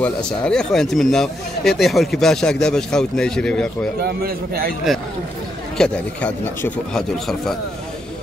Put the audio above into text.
الأسعار يا خويا، نتمنى يطيحوا الكباش هكذا باش خاوتنا يشريو يا خويا. كذلك عندنا شوفوا هادو الخرفان.